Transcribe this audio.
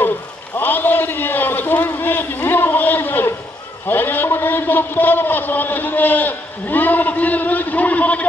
Aanleiding hier met 47, hier van Rijswijk. Hij moet even op de tellen passen, want hij is een 424 Joey van de.